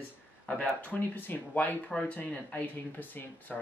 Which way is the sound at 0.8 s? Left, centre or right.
Left.